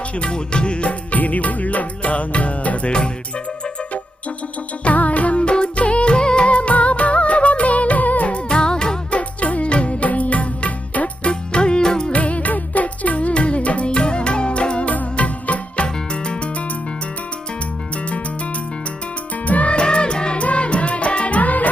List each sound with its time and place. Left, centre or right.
0.2 s music: left
4.8 s music: left
9.0 s music: left
11.3 s music: left
12.1 s music: left
14.8 s music: left
19.5 s music: left
19.7 s music: left